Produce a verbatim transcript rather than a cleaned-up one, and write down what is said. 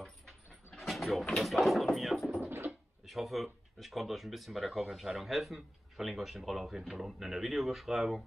Jo, das war's von mir. Ich hoffe, ich konnte euch ein bisschen bei der Kaufentscheidung helfen. Ich verlinke euch den Roller auf jeden Fall unten in der Videobeschreibung.